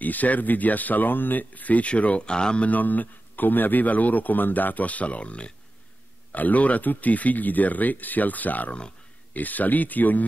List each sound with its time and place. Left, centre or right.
0.0 s a man's voice: left
2.7 s a man's voice: left